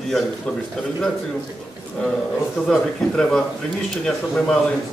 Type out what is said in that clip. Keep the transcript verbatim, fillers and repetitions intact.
Діяльність, тобі стерилізацію, розказав, які треба приміщення, щоб ми мали.